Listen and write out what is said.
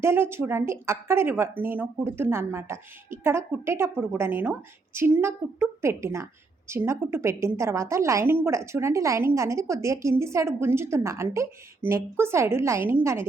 మధ్యలో చూడండి, అక్కడ నేను కుడుతున్నా అనమాట. ఇక్కడ కుట్టేటప్పుడు కూడా నేను చిన్న కుట్టు పెట్టిన. చిన్న కుట్టు పెట్టిన తర్వాత లైనింగ్ కూడా చూడండి, లైనింగ్ అనేది కొద్దిగా కింది సైడ్ గుంజుతున్నా. అంటే neck side lining అనేది.